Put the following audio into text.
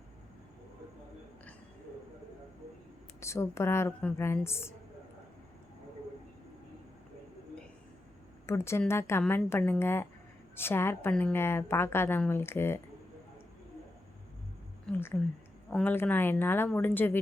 சூப்பராக இருக்கும் ஃப்ரெண்ட்ஸ். பிடிச்சிருந்தா கமெண்ட் பண்ணுங்கள், ஷேர் பண்ணுங்கள். பார்க்காதவங்களுக்கு உங்களுக்கு நான் என்னால் முடிஞ்ச.